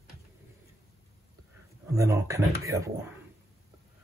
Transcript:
And then I'll connect the other one.